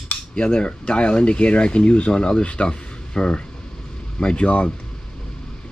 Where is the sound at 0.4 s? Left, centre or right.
Left.